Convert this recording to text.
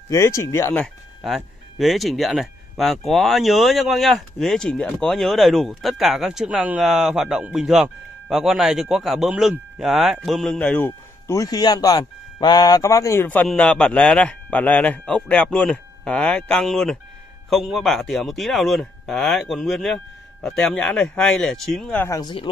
Ghế chỉnh điện này. Đấy, ghế chỉnh điện này. Và có nhớ nhá các bác nhá, ghế chỉnh điện có nhớ đầy đủ tất cả các chức năng hoạt động bình thường. Và con này thì có cả bơm lưng, đấy, bơm lưng đầy đủ, túi khí an toàn. Và các bác nhìn phần bản lề này, ốc đẹp luôn này, đấy, căng luôn này, không có bả tỉa một tí nào luôn này. Đấy, còn nguyên nhá. Và tem nhãn này, 209 hàng xịn luôn.